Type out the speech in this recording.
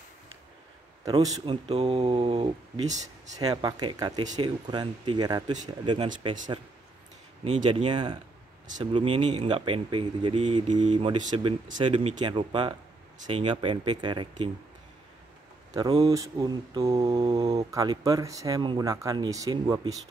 Terus untuk disc saya pakai KTC ukuran 300 ya dengan spacer. Ini jadinya sebelumnya ini enggak PNP gitu, jadi dimodif sedemikian rupa sehingga PNP ke racking. Terus untuk kaliper saya menggunakan Nissin 2 piston.